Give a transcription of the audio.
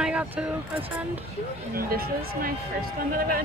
I got to attend. This is my first one that I've gotten.